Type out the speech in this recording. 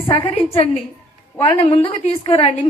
సహకరించండి, వాళ్ళని ముందుకు తీసుకురండి.